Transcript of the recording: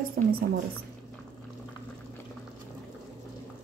Esto, mis amores.